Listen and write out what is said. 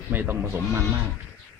ไม่ต้องผสมมันมาก